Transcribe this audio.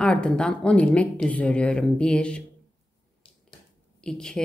Ardından 10 ilmek düz örüyorum. 1, 2,